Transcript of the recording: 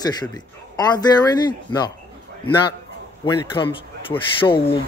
There should be. Are there any? No. Not when it comes to a showroom.